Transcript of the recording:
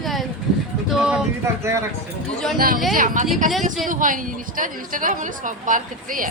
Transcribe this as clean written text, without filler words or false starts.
তো দুজন মিলে আমাদের কাছে শুধু হয়নি জিনিসটা মানে সবার ক্ষেত্রেই।